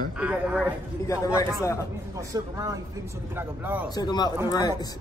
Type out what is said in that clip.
He got the racks. He got the racks out. We just gonna circle around, you feel me? So it be like a vlog. Check him out with the racks.